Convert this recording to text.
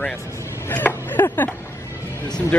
Francis. There's some dirt.